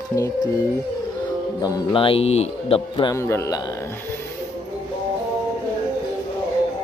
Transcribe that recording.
គ្នាគឺតម្លៃ15ដុល្លារ។